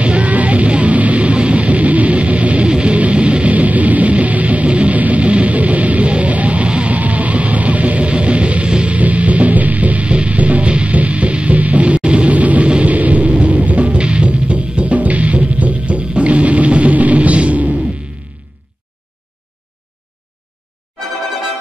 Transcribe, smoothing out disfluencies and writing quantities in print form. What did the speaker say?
(no speech)